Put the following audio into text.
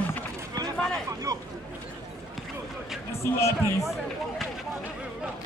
Let's see what happens.